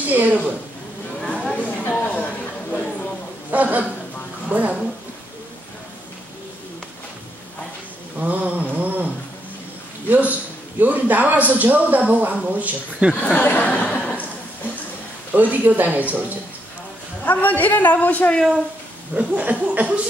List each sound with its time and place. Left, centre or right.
0.1 s speech: right
1.2 s a sound: centre
3.5 s a man's voice: right
8.2 s a sound: right
10.8 s speech: right
13.1 s speech: left
13.9 s a sound: left
15.3 s speech: right
17.2 s a man's voice: left
19.1 s speech: right